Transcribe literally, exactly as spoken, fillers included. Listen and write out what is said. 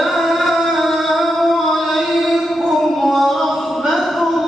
عليكم ورحمة.